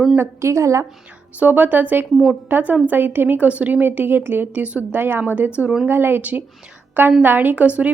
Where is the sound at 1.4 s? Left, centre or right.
Right.